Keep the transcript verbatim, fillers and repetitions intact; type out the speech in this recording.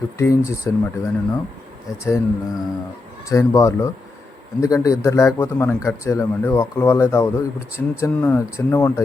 Fifty inches అనమాట ఇవన్నీ chain chain బార్లు. ఎందుకంటే ఇద్దరు లేకపోతే మనం కట్ చేయలేమండి, ఒక్కరి వల్ల అయితే అవ్వదు. ఇప్పుడు చిన్న చిన్న చిన్నవి ఉంటాయి.